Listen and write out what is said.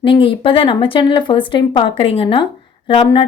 நீங்கள் இப்போ தான் நம்ம சேனலில் ஃபர்ஸ்ட் டைம் பார்க்குறீங்கன்னா ராம்நாட்.